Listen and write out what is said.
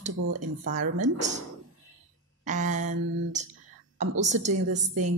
Environment. And I'm also doing this thing.